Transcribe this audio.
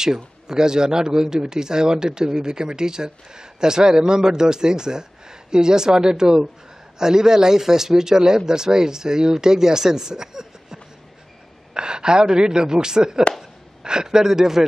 You, because you are not going to be teacher. I wanted to become a teacher. That's why I remembered those things. You just wanted to live a life, a spiritual life. That's why you take the essence. I have to read the books. That is the difference.